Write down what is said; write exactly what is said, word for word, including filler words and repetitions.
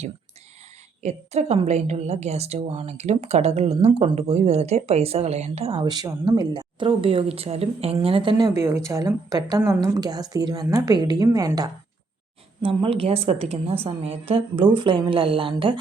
എത്ര കംപ്ലൈൻറ്റുള്ള gas stove ആണെങ്കിലും കടകളിലൊന്നും കൊണ്ടുപോയി വെറുതെ പൈസ കളയേണ്ട ആവശ്യമൊന്നുമില്ല. എത്ര ഉപയോഗിച്ചാലും എങ്ങനെ തന്നെ ഉപയോഗിച്ചാലും പെട്ടെന്നൊന്നും ഗ്യാസ് തീരുമെന്ന പേടിയും വേണ്ട. നമ്മൾ ഗ്യാസ് കത്തിക്കുന്ന സമയത്ത് ബ്ലൂ ഫ്ലെയിമിലല്ലാണ്ട്.